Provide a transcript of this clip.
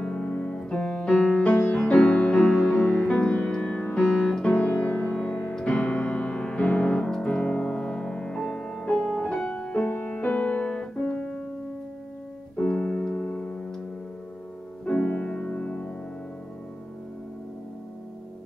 (no speech)